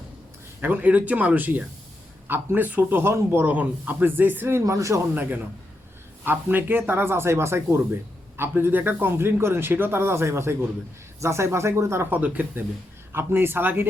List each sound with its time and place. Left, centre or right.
0.6 s a man's voice: right
3.5 s a man's voice: right
4.6 s speech: right
5.1 s a man's voice: right
12.1 s a man's voice: right
13.1 s speech: right